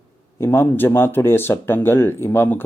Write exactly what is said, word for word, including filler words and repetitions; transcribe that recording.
இமாம் ஜமாத்துடைய சட்டங்கள் இமாமுக்கு.